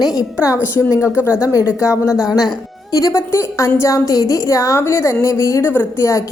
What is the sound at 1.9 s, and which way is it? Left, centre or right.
A woman's voice, left.